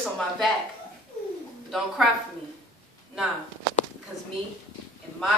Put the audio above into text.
On my back. But don't cry for me. Nah, because me and my